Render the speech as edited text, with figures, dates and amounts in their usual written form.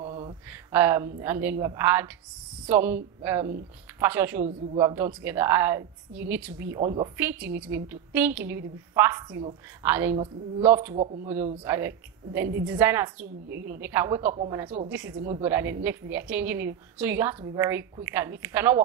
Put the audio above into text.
And then we have had some fashion shows we have done together. You need to be on your feet, you need to be able to think, you need to be fast, and then you must love to work with models. Then the designers too, they can wake up one morning and say, oh, this is the mood board, and then the next day they are changing it. So you have to be very quick, and if you cannot work